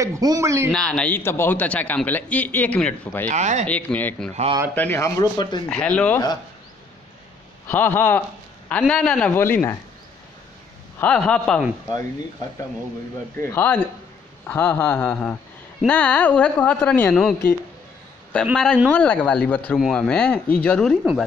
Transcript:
घूम ली। ना ना, ई तो बहुत अच्छा काम कर। एक मिनट फूफा, एक आए? मिनट, एक मिनट, एक मिनट। हाँ, तनी हमरो पर तनी ध्यान हेलो। दिहा। हाँ, ना ना ना, बोली ना। हाँ, पाहुन। खैनी खत्म हो गइल बाटे। हाँ, ना उहे कहत रहनी नु कि त महाराज नल लगवा ली बाथरूमवा में, ई जरूरी नु बा।